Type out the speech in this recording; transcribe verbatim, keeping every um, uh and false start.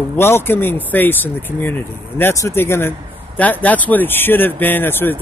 Welcoming face in the community, and that's what they're gonna. That that's what it should have been. That's what.